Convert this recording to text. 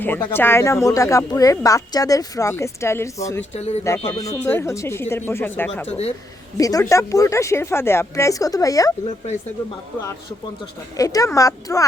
China মোটা কাপড়ের বাচ্চাদের ফ্রক স্টাইলের দেখেন, সুন্দর হচ্ছে শীতের পোশাক দেখাবো। ভিতরটা পুরোটা শেরফা দেয়া। প্রাইস কত ভাইয়া? এগুলোর প্রাইস থাকবে মাত্র 850 টাকা। এটা মাত্র।